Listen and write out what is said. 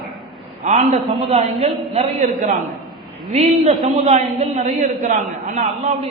ஆண்ட சமுதாயங்கள் நிறைய இருக்கிறாங்க, வீழ்ந்த சமுதாயங்கள் நிறைய இருக்கிறாங்க. ஆனா அல்லாஹ்வுடைய